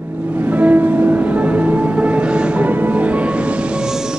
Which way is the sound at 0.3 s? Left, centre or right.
Right.